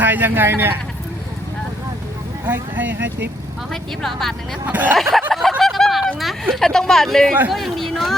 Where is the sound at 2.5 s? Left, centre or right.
Right.